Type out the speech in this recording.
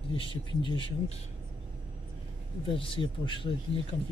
250, wersje pośrednie.